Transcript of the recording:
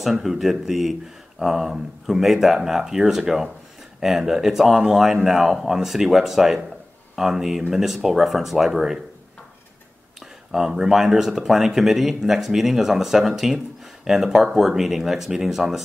Who made that map years ago. And it's online now on the city website on the Municipal Reference Library. Reminders at the Planning Committee, next meeting is on the 17th, and the Park Board meeting, next meeting is on the